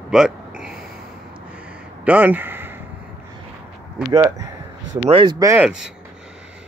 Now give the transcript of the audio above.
But done. We got some raised beds.